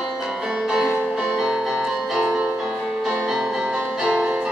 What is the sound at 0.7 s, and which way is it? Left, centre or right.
Music, centre.